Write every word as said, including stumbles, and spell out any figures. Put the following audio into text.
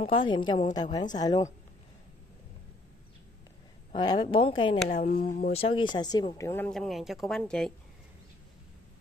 Không có thì em cho mượn tài khoản xài luôn. Rồi a bốn cây này là mười sáu gi ga xài sim một triệu năm trăm ngàn cho cô bác anh chị.